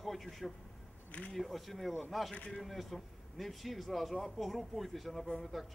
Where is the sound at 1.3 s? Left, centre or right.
Centre.